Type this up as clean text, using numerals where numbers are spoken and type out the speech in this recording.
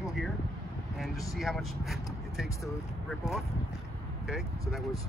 Here and just see how much it takes to rip off. Okay, so that was